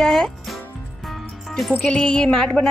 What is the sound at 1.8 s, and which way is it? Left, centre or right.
Music, centre.